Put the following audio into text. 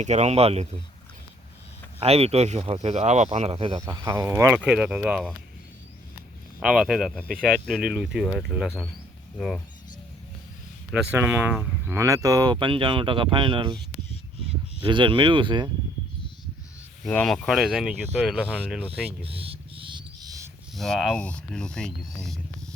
કે અંબા લીધું. આવી ટોસ્યો હાવ થઈ, આવા પાંદડા થઈ જતા, વળ ખાઈ જતા, જો આવા આવા થઈ જતા. પછી આટલું લીલું થયું એટલે લસણ. જો લસણમાં મને તો 95% ફાઇનલ રિઝલ્ટ મળ્યું છે. જો આમાં ખડે જમી ગયું તોય લસણ લીલું થઈ ગયું છે. જો આવું લીલું થઈ ગયું છે.